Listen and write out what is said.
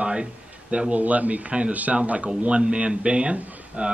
That will let me kind of sound like a one-man band.